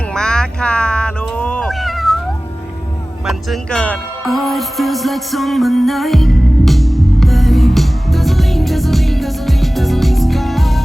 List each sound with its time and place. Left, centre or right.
0.1 s cat: centre
3.2 s music: centre